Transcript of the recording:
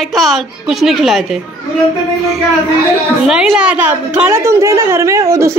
का कुछ नहीं खिलाए थे, नहीं लाया था खाना। तुम थे ना घर में, वो दूसरी।